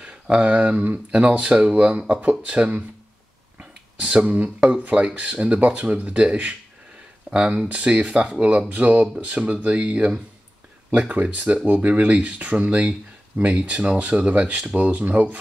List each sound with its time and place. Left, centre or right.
0.0 s speech: centre
3.5 s a sound: right
4.6 s speech: right